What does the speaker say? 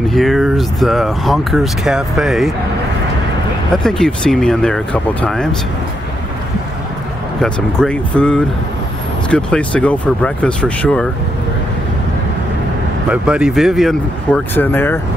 And here's the Honkers Cafe. I think you've seen me in there a couple times. Got some great food. It's a good place to go for breakfast for sure. My buddy Vivian works in there.